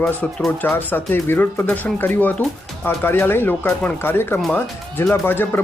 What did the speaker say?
સૂત્રોચ્ચાર સાથે વિરોધ પ્રદર્શન કર્યું હતું. આ કાર્યાલય લોકાર્પણ કાર્યક્રમમાં જિલ્લા ભાજપ